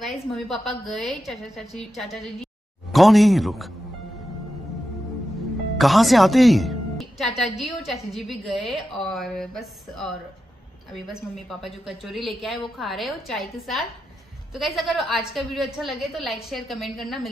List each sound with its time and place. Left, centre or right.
0.0 s a woman's voice: centre
5.8 s a woman's voice: centre